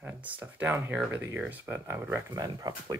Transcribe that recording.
had stuff down here over the years, but I would recommend probably